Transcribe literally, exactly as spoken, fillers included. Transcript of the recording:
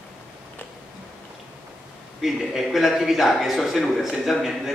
Quindi è quell'attività che è sostenuta essenzialmente.